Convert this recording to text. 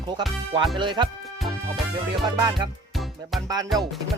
โคครับกวาดไปเลยครับเอาแบบเรียวๆบ้านๆครับแบบบ้านๆเรากิน